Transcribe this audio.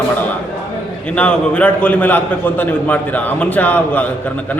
ಮಾಡಲ್ಲ. ಇನ್ನು ವಿರಾಟ್ ಕೊಹ್ಲಿ ಮೇಲೆ ಹಾಕ್ಬೇಕು ಅಂತ ನೀವು ಇದು ಮಾಡ್ತೀರಾ. ಆ ಮನುಷ್ಯ ಕನ್ನಡ.